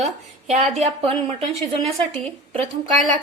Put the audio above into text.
ह्या आधी आपण मटण शिजवण्यासाठी प्रथम काय लागतं?